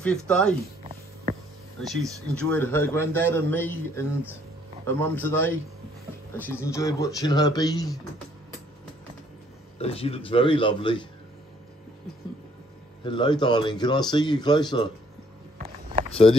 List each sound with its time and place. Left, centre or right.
0.0 s speech: centre
1.8 s a man's voice: centre
9.8 s a man's voice: centre
13.0 s a man's voice: centre
15.6 s a sound: right
16.1 s speech: centre